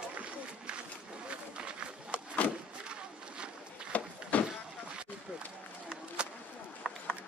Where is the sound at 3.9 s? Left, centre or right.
Left.